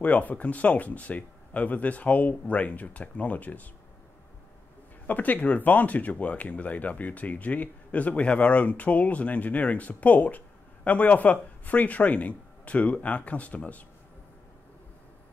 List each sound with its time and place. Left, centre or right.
0.0 s speech: left
5.0 s speech: left